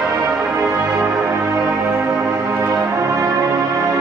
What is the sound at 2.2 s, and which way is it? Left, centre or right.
Music, right.